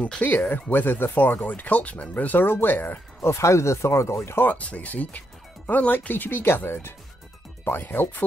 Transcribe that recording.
Unclear whether the Thargoid cult members are aware of how the Thargoid hearts they seek are likely to be gathered by helpful.